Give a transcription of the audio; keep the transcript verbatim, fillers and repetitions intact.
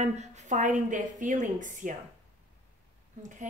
Fighting their feelings here. Okay.